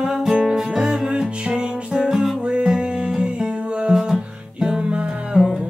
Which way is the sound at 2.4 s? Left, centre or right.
Right.